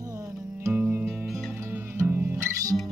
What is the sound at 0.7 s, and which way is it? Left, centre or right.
Music, right.